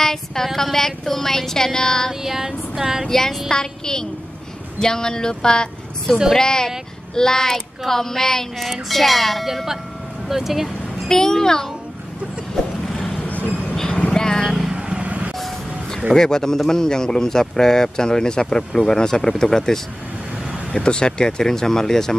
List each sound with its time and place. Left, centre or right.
0.0 s speech: centre
2.2 s a sound: centre
3.1 s speech: centre
3.4 s speech: left
8.8 s speech: centre
10.2 s vehicle: centre
11.1 s speech: centre
12.8 s vehicle: centre
13.2 s vehicle: left
13.7 s vehicle: left
14.7 s vehicle: right
15.0 s vehicle: right
16.1 s speech: centre
20.7 s speech: left